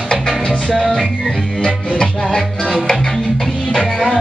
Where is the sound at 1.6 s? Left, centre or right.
Left.